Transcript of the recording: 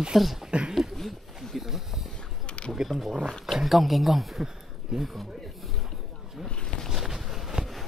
Bukit apa? Bukit Tengkorak. Kengkong, kengkong. Kengkong.